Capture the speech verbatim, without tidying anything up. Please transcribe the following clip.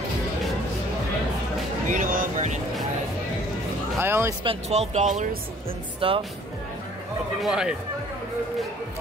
Beautiful Vernon. I only spent twelve dollars and stuff. Open wide.